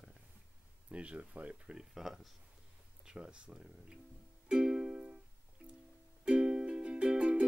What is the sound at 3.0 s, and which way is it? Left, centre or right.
Speech, centre.